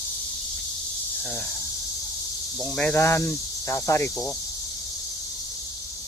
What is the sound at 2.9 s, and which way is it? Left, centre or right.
Speech, left.